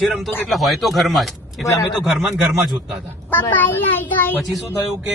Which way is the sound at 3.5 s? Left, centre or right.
Left.